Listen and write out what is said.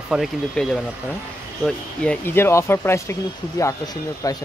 অফারে কিন্তু পেয়ে যাবেন আপনারা। তো ঈদের অফার প্রাইসটা কিন্তু খুবই আকর্ষণীয় প্রাইস।